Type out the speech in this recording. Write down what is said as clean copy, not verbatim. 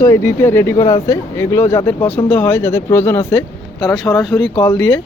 তো এই দুই পেয়ার রেডি করা আছে। এগুলো যাদের পছন্দ হয়, যাদের প্রয়োজন আছে, তারা সরাসরি কল দিয়ে।